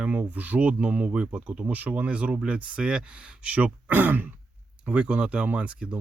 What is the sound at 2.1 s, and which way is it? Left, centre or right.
Speech, right.